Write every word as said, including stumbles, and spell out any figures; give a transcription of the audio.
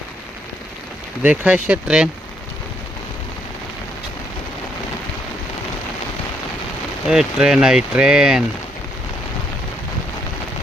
દેખાય છે ટ્રેન? એ ટ્રેન આવી, ટ્રેન.